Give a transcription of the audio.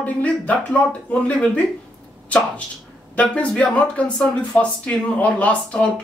Accordingly, that lot only will be charged. That means we are not concerned with first in or last out.